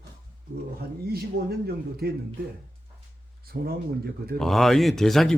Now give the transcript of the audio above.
그 한 25년 정도 됐는데 소나무 이제 그대로. 아, 이게 대작이.